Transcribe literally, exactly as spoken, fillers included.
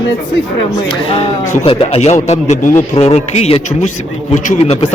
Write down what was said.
Не цифрами, а Слухайте, а я отам, де було про роки, я чомусь почув і написав.